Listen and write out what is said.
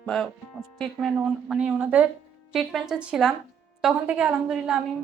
Treatment মানে ওনাদের ট্রিটমেন্টে ছিলাম, তখন থেকে আলহামদুলিল্লাহ আমি।